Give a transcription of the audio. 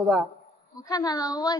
的。我看他的外。